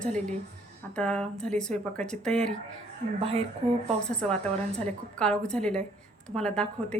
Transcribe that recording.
झालेली. आता झाली स्वयंपाकाची तयारी आणि बाहेर खूप पावसाचं वातावरण झालं, खूप काळोख झालेलं आहे. तुम्हाला दाखवते.